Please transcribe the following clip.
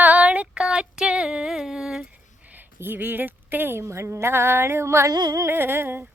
ആണ് കാറ്റ്, ഇവിടുത്തെ മണ്ണാണ് മണ്ണ്.